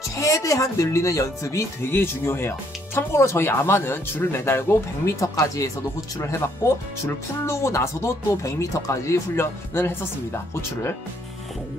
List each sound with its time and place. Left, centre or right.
0.1 s speech: left
1.8 s speech: left
6.6 s speech: left